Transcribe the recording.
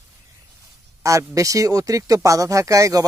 আর বেশি অতিরিক্ত পাতা থাকায়।